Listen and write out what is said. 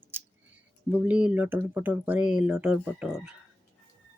বুবলি লটর পটর করে, লটর পটর।